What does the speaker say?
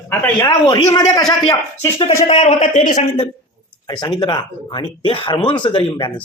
आता या ओव्हरीमध्ये कशा क्रिया, सिस्ट कसे तयार होतात ते बी सांगितलं. अरे सांगितलं का? आणि ते हार्मोन्स जर इम्बॅलन्स.